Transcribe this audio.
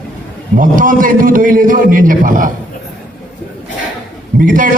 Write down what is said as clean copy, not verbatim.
మొత్తం అంతా ఎందుకు దోయలేదు అని నేను చెప్పాలా? మిగతా.